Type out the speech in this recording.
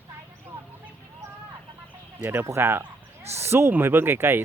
เดี๋ยวผู้ข้าซูมให้เบิ่งใกล้ๆ